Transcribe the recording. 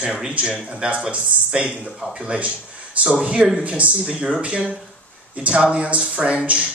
Region, and that's what stayed in the population. So here you can see the European, Italians, French,